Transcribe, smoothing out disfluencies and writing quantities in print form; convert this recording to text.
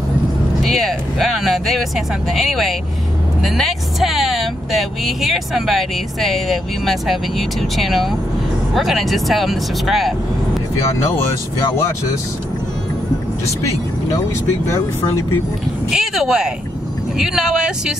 Yeah, I don't know. They were saying something. Anyway, the next time that we hear somebody say that we must have a YouTube channel, we're going to just tell them to subscribe. If you all know us, if you all watch us, just speak. You know, we speak back. We friendly people. Either way, if you know us, you